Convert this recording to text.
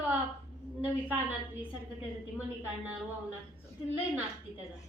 नवी कानातली सारखं त्याचं ते मणी काढणार, वावणार, ते लय नाचते त्याचा.